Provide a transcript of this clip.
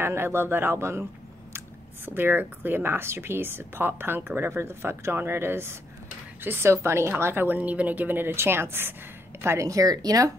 I love that album. It's lyrically a masterpiece of pop punk or whatever the fuck genre it is. It's just so funny how like I wouldn't even have given it a chance if I didn't hear it, you know?